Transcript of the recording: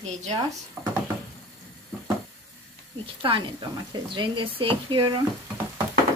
Ekleyeceğiz. 2 tane domates rendesi ekliyorum.